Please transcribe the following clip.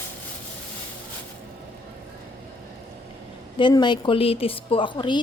Then may kulitis po ako rito.